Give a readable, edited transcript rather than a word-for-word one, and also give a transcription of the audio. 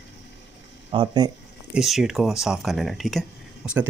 आपने इस शीट को साफ़ कर लेना है, ठीक है। उसका।